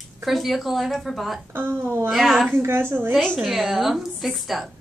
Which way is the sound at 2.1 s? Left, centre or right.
Centre.